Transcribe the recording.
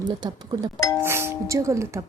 తప్పకుండా.